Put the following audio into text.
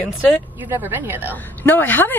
Against it. You've never been here though. No, I haven't.